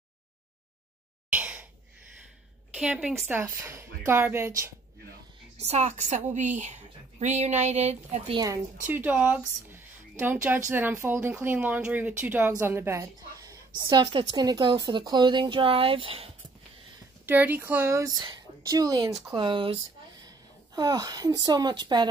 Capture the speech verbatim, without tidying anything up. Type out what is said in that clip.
Camping stuff, garbage, socks that will be reunited at the end. Two dogs. Don't judge that I'm folding clean laundry with two dogs on the bed. Stuff that's gonna go for the clothing drive. Dirty clothes, Julian's clothes. Oh, and so much better.